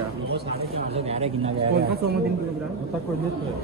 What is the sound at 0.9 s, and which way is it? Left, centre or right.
Speech, right.